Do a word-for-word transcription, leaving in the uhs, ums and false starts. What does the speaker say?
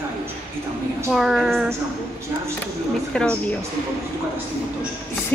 For mikrobyo.